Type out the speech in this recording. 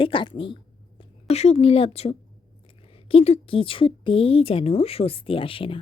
কাজ নেই। আসুক নীলাব্জ, কিন্তু কিছুতেই যেন স্বস্তি আসে না।